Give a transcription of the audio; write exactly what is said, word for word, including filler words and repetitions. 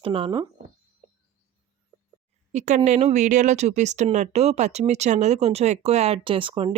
ఇక్కడ నేను వీడియోలో చూపిస్తున్నట్టు పచ్చిమిర్చి అన్నది కొంచెం ఎక్కువ యాడ్ చేసుకోండి.